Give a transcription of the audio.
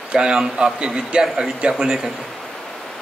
क्या नाम आपकी विद्या अविद्या को लेकर के।